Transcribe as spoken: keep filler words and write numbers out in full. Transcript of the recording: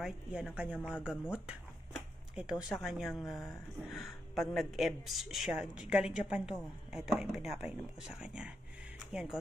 Right, yan ang kanyang mga gamot. Ito sa kanyang uh, pag nag-E B S siya. Galing Japan to. Ito ay pinapainom ko sa kanya. Yan.